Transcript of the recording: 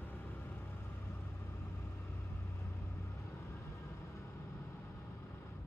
(no speech)